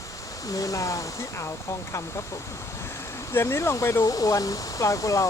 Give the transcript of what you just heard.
มีนาที่อ่าวทองคำครับผม เย็นนี้ลองไปดูอวนปลากุเลา